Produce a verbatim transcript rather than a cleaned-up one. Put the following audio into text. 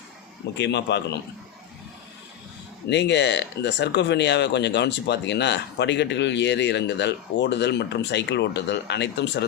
முக்கியமாக பார்க்கணும். நீங்கள் இந்த சர்க்கோபீனியாவை கொஞ்சம் கவனித்து பார்த்தீங்கன்னா, படிக்கட்டுகளில் ஏறி இறங்குதல், ஓடுதல் மற்றும் சைக்கிள் ஓட்டுதல் அனைத்தும் சிறந்த.